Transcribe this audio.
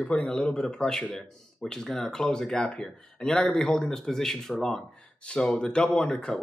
You're putting a little bit of pressure there, which is going to close the gap here. And you're not going to be holding this position for long. So the double undercut.